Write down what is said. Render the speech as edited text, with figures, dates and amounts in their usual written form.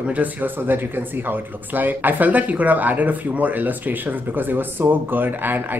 Images here so that you can see how it looks like. I felt that he could have added a few more illustrations because they were so good and I